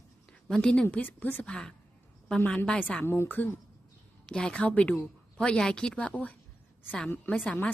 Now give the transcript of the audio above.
วันที่ 1 พฤษภา ประมาณบ่าย 3 โมงครึ่ง ยายเข้าไปดู เพราะยายคิดว่า โอ้ย ไม่สามารถ